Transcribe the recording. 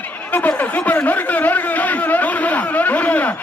Super super. நொறுக்குது நொறுக்குது நொறுக்குது நொறுக்குது.